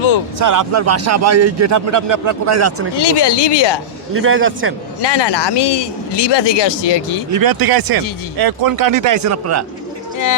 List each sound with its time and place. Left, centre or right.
0.3 s a man's voice: right
2.9 s speech: left
4.1 s a man's voice: right
5.0 s speech: left
7.3 s speech: right